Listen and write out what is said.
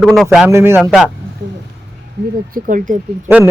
పెట్టుకున్నావు ఫ్యామిలీ మీద అంతా. మీరు వచ్చి కళ్ళు తెప్పించారు.